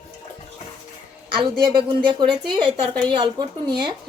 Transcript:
আলু দিয়ে বেগুন দিয়ে করেছি। এই তরকারি অল্প একটু নিয়ে।